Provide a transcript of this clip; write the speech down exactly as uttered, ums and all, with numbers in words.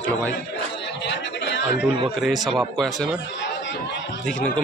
लो भाई अंडुल बकरे सब आपको ऐसे में दिखने को।